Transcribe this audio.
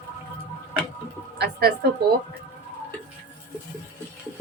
আস্তে আস্তে হোক।